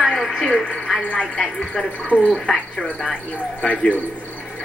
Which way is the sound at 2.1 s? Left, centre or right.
Right.